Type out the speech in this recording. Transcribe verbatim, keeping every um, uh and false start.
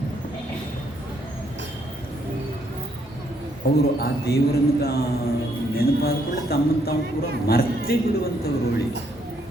ಅವರು ಆ ದೇವರನ್ನು ನೆನಪಾದ ಕೂಡಲೇ ತಮ್ಮನ್ನು ತಾವು ಪೂರ ಮರ್ತೇ ಬಿಡುವಂಥವ್ರು ಒಳ್ಳೆ.